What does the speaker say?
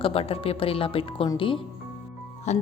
ఒక butter paper ఇలా పెట్టుకోండి.